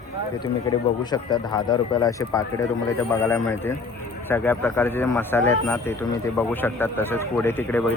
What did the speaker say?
ते तुम्ही इकडे बघू शकता. 10-10 रुपयाला असे पाकिटं तुम्हाला इथे बघायला मिळतील. सगळ्या प्रकारचे जे मसाले आहेत ना, ते तुम्ही ते बघू शकता. तसेच पुढे तिकडे बघितलं.